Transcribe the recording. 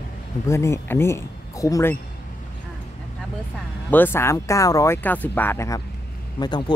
เพื่อนๆนี่อันนี้คุ้มเลย นะคะเบอร์3 เบอร์3 990 บาทนะครับ ไม่ต้องพูด